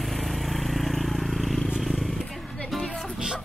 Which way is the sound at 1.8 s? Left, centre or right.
Centre.